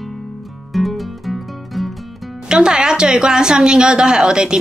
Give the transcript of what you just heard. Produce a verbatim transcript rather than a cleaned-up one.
咁大家最關心應該都係我哋點。